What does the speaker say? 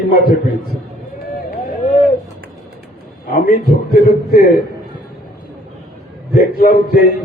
মাঠে পেয়েছি। আমি ঢুকতে ঢুকতে দেখলাম যে।